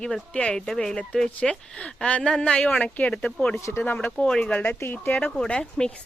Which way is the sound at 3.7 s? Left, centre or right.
Left.